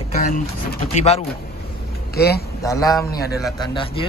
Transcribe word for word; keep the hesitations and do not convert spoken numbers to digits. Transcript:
Kan seperti baru. Okey, dalam ni adalah tandas dia.